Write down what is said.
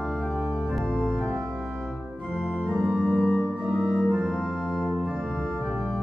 (no speech)